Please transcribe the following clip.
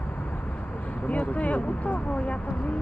Jo, to je u toho, já to vím.